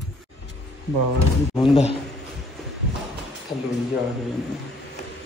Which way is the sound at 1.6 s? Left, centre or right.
Centre.